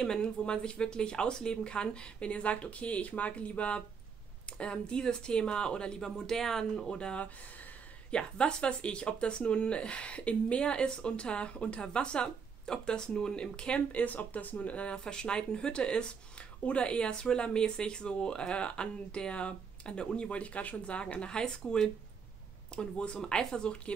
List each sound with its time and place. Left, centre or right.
0.0 s speech: left
7.0 s speech: left
13.9 s speech: left; by 23.8 s centre